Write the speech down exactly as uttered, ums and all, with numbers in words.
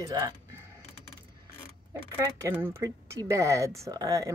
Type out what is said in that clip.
See that? They're cracking pretty bad, so I am.